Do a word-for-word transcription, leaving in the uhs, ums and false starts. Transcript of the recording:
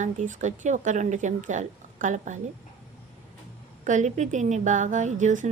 తీసుకొచ్చి ఒక రెండు చెంచాలు కలపాలి. కలిపి దీన్ని బాగా ఈ జ్యూస్ని.